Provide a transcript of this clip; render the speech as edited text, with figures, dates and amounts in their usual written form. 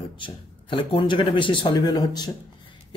হচ্ছে। তাহলে কোন জায়গাটা বেশি সলিউবল হচ্ছে?